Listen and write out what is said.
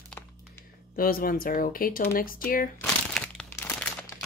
Those ones are okay till next year.